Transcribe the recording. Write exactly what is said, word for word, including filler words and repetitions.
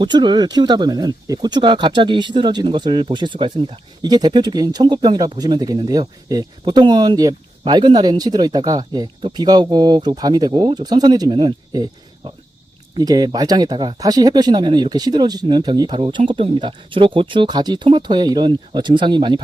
고추를 키우다 보면은 예, 고추가 갑자기 시들어지는 것을 보실 수가 있습니다. 이게 대표적인 청고병이라 보시면 되겠는데요. 예, 보통은 예, 맑은 날에는 시들어 있다가 예, 또 비가 오고 그리고 밤이 되고 좀 선선해지면은 예, 어, 이게 말짱했다가 다시 햇볕이 나면은 이렇게 시들어지는 병이 바로 청고병입니다. 주로 고추, 가지, 토마토에 이런 어, 증상이 많이.